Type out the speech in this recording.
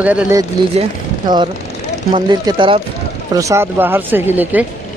वगैरह ले लीजिए और मंदिर के तरफ प्रसाद बाहर से ही लेके।